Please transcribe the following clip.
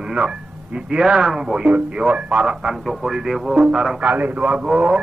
Nah, titiang boya tios parekan Cokor I Déwa sareng kalih, Dwagung.